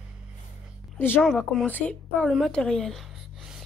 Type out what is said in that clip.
Déjà, on va commencer par le matériel.